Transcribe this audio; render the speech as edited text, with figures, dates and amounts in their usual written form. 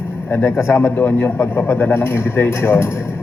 And then kasama doon yung pagpapadala ng invitation.